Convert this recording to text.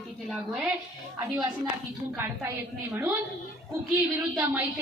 तिथे लागू आहे. आदिवासींना तिथून काढता येत नाही म्हणून कुकी विरुद्ध मैते.